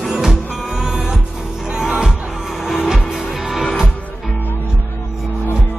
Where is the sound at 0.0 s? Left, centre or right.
Centre.